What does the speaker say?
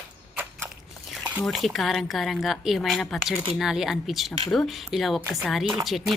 నోటికి కారం కారంగా ఏమైనా పచ్చడి తినాలి అనిపించినప్పుడు ఇలా ఒక్కసారి ఈ చట్నీ.